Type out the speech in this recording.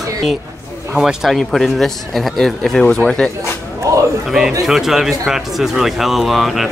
How much time you put into this and if it was worth it? I mean, Coach Ivy's practices were like hella long, and I